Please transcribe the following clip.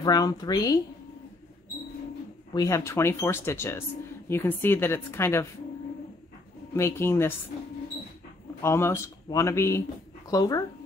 Round 3, we have 24 stitches. You can see that it's kind of making this almost wannabe clover.